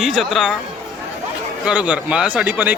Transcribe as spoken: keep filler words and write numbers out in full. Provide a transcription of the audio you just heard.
ही जत्रा खरोखर माझ्यासाठी पण एक.